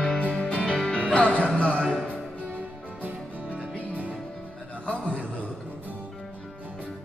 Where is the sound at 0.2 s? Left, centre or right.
Left.